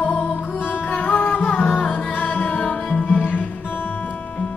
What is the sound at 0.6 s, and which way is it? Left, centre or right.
Music, left.